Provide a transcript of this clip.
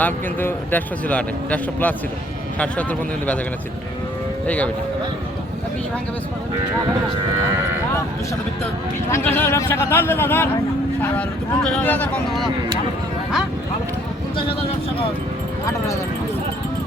দাম কিন্তু 150 ছিল হাটে, 150 প্লাস ছিল, 60-70 পর্যন্ত কিন্তু বেচা কেনা ছিল এই গাভিটা। 50,000 ব্যবসা কর, ধর। 50,000 কম দেবো। হ্যাঁ, 50,000 ব্যবসা কর। 18,000।